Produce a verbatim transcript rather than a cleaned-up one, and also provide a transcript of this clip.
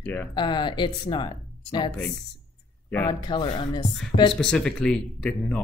Yeah. Uh, it's not. It's not pink. That's Yeah. odd color on this. We But specifically did not.